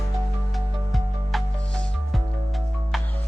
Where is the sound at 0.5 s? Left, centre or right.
Centre.